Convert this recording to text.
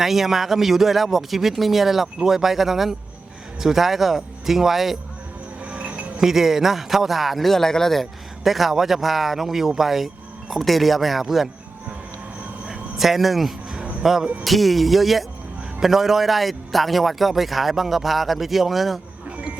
นเฮียมาก็ไม่อยู่ด้วยแล้วบอกชีวิตไม่มีอะไรหรอกรวยไปกันตรงนั้น สุดท้ายก็ทิ้งไว้ มีแต่นะเท่าฐานหรืออะไรก็แล้วแต่ได้ข่าวว่าจะพาน้องวิวไปออสเตรเลียไปหาเพื่อน100,000ว่าที่เยอะแยะ เป็นร้อยร้อยๆไร่ต่างจังหวัดก็ไปขายบ้างก็พากันไปเที่ยวบ้างเนอะ